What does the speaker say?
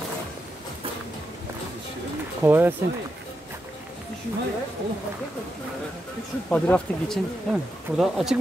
Kolay gelsin. Body rafting için değil mi? Burada açık.